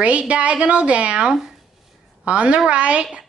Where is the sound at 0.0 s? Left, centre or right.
Right.